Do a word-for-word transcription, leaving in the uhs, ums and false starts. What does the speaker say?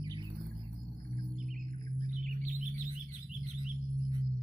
(no speech)